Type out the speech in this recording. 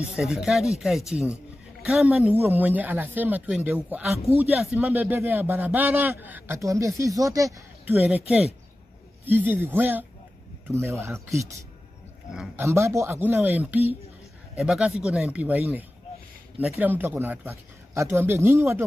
Serikali ikae chini, kama ni huyo mwenye anasema twende huko, akuja asimame mbele ya barabara atuambie sisi zote tuelekee, this is where tumewalokiti, ambapo hakuna wa MP. Embakasi iko na MP wanne na kila mtu ako na watu wake. Atuambie nyinyi watu.